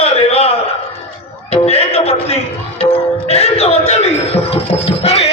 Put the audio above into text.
देवा, एक पत्नी, एक वचनी आणि.